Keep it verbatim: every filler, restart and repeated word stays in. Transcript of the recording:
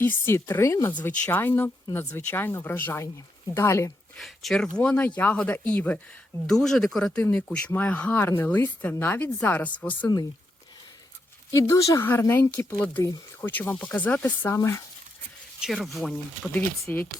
І всі три надзвичайно, надзвичайно врожайні. Далі червона ягода іви. Дуже декоративний кущ, має гарне листя навіть зараз восени. І дуже гарненькі плоди. Хочу вам показати саме червоні. Подивіться, які.